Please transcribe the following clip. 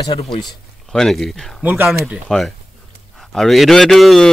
প্ৰেছাৰটো পৰিছে। হয় নেকি? মূল কাৰণ সেইটোৱে। হয়। আৰু এইটো।